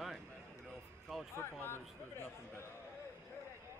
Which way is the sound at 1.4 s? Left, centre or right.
Left.